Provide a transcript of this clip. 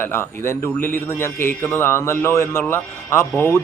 ഇതെന്റെ ഉള്ളിലിരുന്ന് ഞാൻ കേൾക്കുന്നതാണല്ലോ എന്നുള്ള ആ ബോധ്യം.